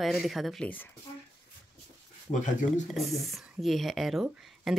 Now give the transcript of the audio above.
Arrow दिखा दो please. वो खा। ये है एरो। एंड।